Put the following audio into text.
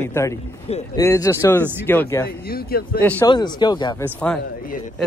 30. It just shows a skill gap. It shows a skill gap. It's fine. Yeah.